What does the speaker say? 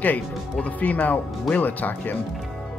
Escape, or the female will attack him.